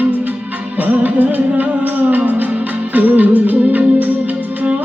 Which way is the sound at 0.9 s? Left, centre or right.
Right.